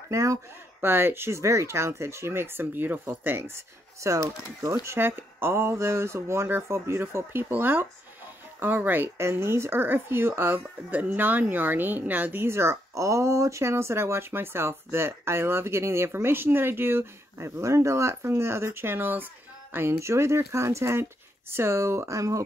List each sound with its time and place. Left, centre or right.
0.1 s speech: right
0.7 s speech: right
4.8 s speech: right